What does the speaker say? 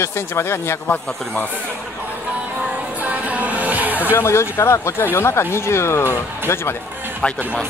センチまでが200バーツになっております。こちらも4時から、こちら夜中24時まで開いております。